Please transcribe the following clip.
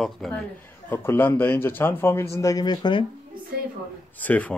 بله. خب، کلا در اینجا چند فامیل زندگی می‌کنین؟ سه فامیل. سه فامیل.